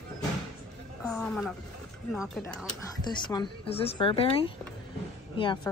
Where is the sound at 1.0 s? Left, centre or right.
Centre.